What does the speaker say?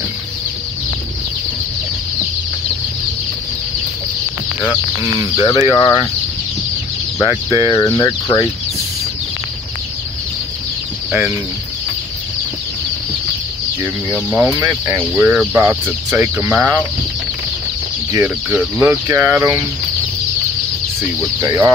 Yep, there they are, back there in their crates. And give me a moment, and we're about to take them out, get a good look at them, see what they are.